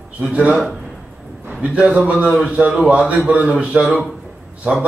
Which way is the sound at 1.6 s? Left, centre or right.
Right.